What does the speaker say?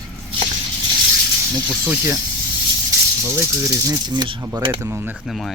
Ну, по суті, великої різниці між габаритами у них немає.